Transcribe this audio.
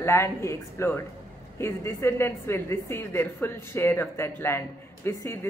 Land he explored, his descendants will receive their full share of that land. We see this.